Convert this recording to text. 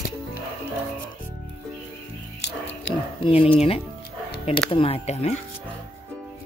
ഇങ്ങനെ ഇങ്ങനെ എടുത്ത് മാറ്റാമേ.